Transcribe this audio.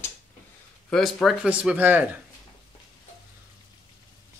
First breakfast we've had.